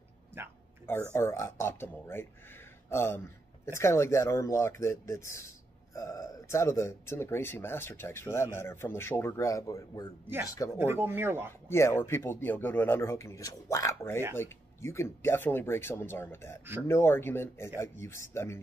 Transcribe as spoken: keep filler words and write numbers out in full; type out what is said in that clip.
No. Are, are optimal, right? Um, it's kinda like that arm lock that, that's, uh, it's out of the, it's in the Gracie Master text for that matter, from the shoulder grab where, where you just come, Yeah, the or big old mirror lock one. Yeah, or people, you know, go to an underhook and you just whap, right? Yeah. Like you can definitely break someone's arm with that. Sure. No argument. Yeah. I, you've, I mean,